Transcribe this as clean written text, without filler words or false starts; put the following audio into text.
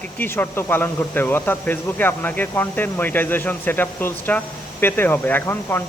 কি শর্ত পালন করতে হবে, অর্থাৎ ফেসবুকে আপনাকে content monetization set up টুলসটা পেতে হবে। এখন।